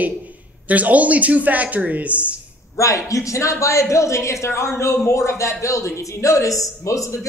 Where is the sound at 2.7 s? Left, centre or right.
Left.